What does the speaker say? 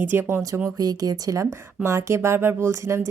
নিজে পঞ্চমুখ হয়ে গিয়েছিলাম। মাকে বারবার বলছিলাম যে।